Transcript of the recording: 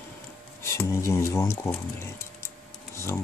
Сегодня день звонков, блядь. Забыл.